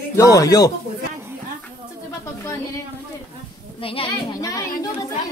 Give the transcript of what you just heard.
Yo, yo.